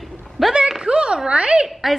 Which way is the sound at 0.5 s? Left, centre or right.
Centre.